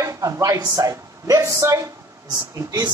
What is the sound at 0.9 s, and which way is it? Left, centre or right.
Speech, right.